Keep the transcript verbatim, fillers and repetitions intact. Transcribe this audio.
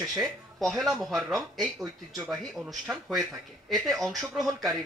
শেষে পহেলা মুহররম এই ঐতিহ্যবাহী অনুষ্ঠান হয়ে থাকে। এতে অংশগ্রহণকারী।